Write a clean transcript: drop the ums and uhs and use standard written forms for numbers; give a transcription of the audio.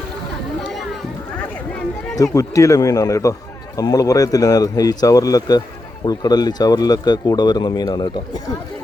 ഇത് കുറ്റിയിലെ മീനാണ് കേട്ടോ. നമ്മൾ പറയത്തില്ല നേരത്തെ, ഈ ചവറിലൊക്കെ ഉൾക്കടലിൽ ചവറിലൊക്കെ കൂടെ വരുന്ന മീനാണ് കേട്ടോ.